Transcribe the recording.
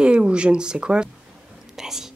Ou je ne sais quoi. Vas-y.